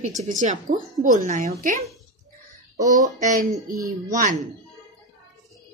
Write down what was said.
पीछे पीछे आपको बोलना है। Okay, ONE 1।